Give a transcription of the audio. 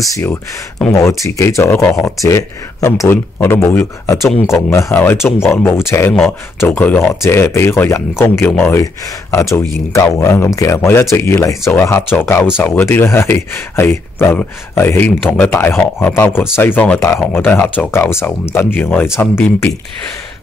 笑。咁我自己做一個學者，根本我都冇啊中共啊，或者中國都冇請我做佢嘅學者，俾個人工叫我去啊做研究啊。咁其實我一直以嚟做下客座教授嗰啲咧，係喺唔同嘅大學啊，包括西方嘅大學，我都係客座教授，唔等於我係親邊邊。